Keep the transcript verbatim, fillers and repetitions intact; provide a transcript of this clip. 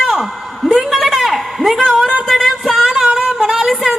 നിങ്ങളുടെ നിങ്ങൾ ഓരോരുത്തരുടെയും ഫാനാണ് മൊണാലിസ.